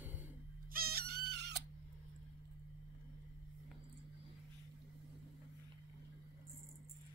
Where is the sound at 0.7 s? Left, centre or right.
Right.